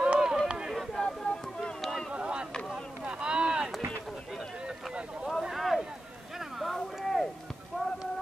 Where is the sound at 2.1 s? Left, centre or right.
Centre.